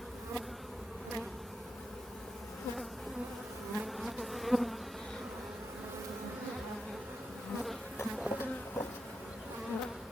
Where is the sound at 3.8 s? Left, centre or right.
Centre.